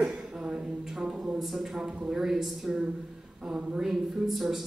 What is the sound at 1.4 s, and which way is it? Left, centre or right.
Speech, centre.